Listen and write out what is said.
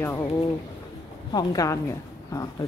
有看更嘅嚇，佢。